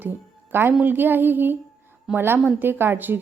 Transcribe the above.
काय मुलगी आहे ही, मला म्हणते काळजी.